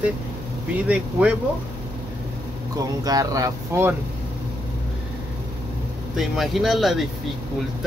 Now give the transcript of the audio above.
Pide huevo con garrafón. ¿Te imaginas la dificultad?